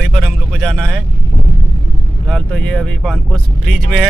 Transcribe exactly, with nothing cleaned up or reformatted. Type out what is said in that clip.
वहीं पर हम लोग को जाना है। फिलहाल तो ये अभी पानपोष ब्रिज में है।